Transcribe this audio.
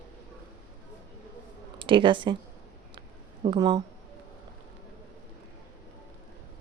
ঠিক আছে, ঘুমাও।